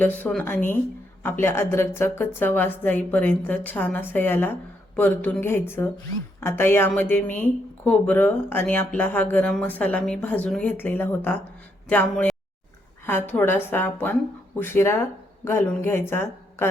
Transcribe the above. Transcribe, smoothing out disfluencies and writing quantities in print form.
लसूण आणि आपल्या अद्रकचा कच्चा वास जाईपर्यंत छान असं याला परतून घ्यायचं. आता यामध्ये मी खोबरं आणि आपला हा गरम मसाला मी भाजून घेतलेला होता, त्यामुळे हा थोडासा आपण उशिरा घालून घ्यायचा.